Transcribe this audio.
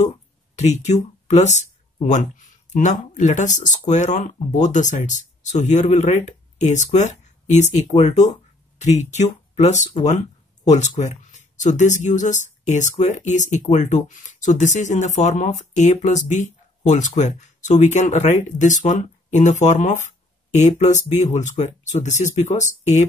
3q plus 1. Now let us square on both the sides. So here we'll write a square is equal to 3q plus 1 whole square. So this gives us a square is equal to, so this is in the form of a plus b whole square. So we can write this one in the form of a plus b whole square. So this is because a